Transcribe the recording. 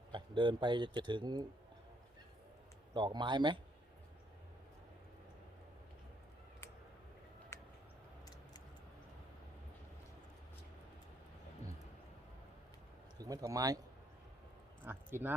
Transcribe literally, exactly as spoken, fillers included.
ไปเดินไปจะถึง ดอกไม้ไหม ถึงไหมดอกไม้ อ่ะ กินนะ